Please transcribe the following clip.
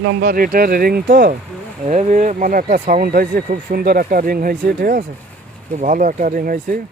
Number রিটের ring তো heavy, মানে একটা সাউন্ড হয়েছে, খুব সুন্দর একটা রিং হয়েছে, ঠিক আছে, খুব ভালো একটা রিং হয়েছে।